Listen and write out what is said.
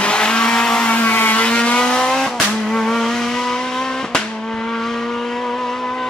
(no speech)